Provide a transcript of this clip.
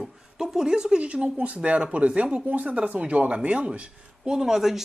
Então, por isso que a gente não considera, por exemplo, concentração de OH- quando nós